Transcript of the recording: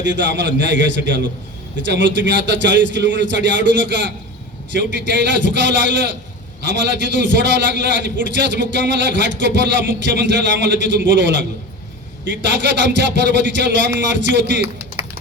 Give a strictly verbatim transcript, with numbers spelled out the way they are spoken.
तिथं आम्हाला न्याय घ्यायसाठी आलो. त्याच्यामुळे तुम्ही आता चाळीस किलोमीटरसाठी अडू नका. शेवटी त्याला झुकावं लागलं, आम्हाला तिथून सोडावं लागलं आणि पुढच्याच मुक्कामाला घाटकोपरला मुख्यमंत्र्याला आम्हाला तिथून बोलावं लागलं. ही ताकद आमच्या परभणीच्या लॉंग मार्चची होती.